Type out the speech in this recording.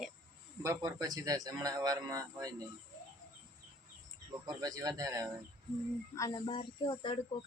બપોર પછી થશે, હમણાં સવારમાં હોય નહીં, બપોર પછી વધારે આવે. અને બહાર કેવો તડકો.